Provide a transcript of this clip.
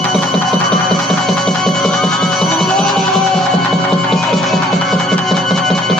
(no speech)